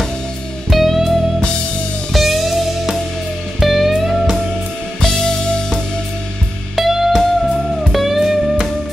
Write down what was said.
(no speech)